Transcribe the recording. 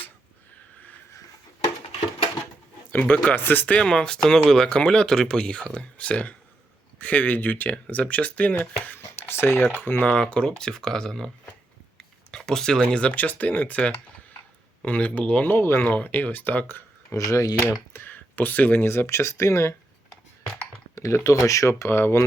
БК-система, встановили акумулятор і поїхали. Все. Heavy duty запчастини, все як на коробці вказано. Посилені запчастини, це у них було оновлено, і ось так вже є посилені запчастини для того, щоб вони.